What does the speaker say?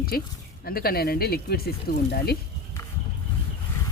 అందుకనేనండి liquids ఇస్తూ ఉండాలి.